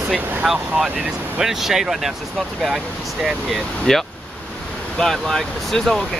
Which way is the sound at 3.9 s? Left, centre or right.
Centre.